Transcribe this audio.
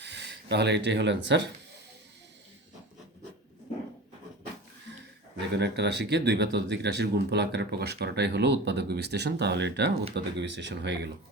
তাহলে এটাই হলো অ্যান্সার। যে কোনো একটা রাশিকে দুই বা ততোধিক রাশির গুণফল আকারে প্রকাশ করাটাই হলো উৎপাদক বিশ্লেষণ। তাহলে এটা উৎপাদক বিশ্লেষণ হয়ে গেল।